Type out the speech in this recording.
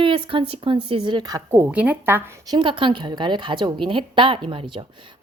Serious consequences를 갖고 오긴 했다. 심각한 결과를 가져오긴 했다. 이 말이죠.